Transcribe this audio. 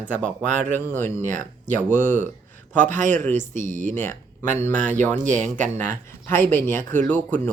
จะบอกว่าเรื่องเงินเนี่ยอย่าเวอร์ เพราะไพ่ฤาษีเนี่ยมันมาย้อนแย้งกันนะ ไพ่ใบนี้คือลูกคุณหนู